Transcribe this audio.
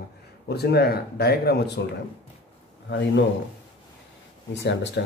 ஒரு சின்ன டயக்ராம் வச்சு சொல்கிறேன், அது இன்னும் ஈஸியாக அண்டர்ஸ்டாண்ட்.